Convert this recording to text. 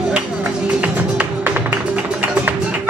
(no speech)